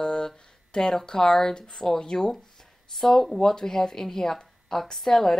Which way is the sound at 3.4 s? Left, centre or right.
Centre.